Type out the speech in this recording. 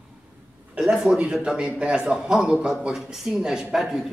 Lefordítottam én persze a hangokat most színes betűk.